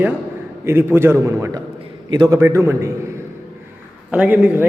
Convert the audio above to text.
ఇది పూజా రూమ్ అనమాట. ఇది ఒక బెడ్రూమ్ అండి. అలాగే మీకు.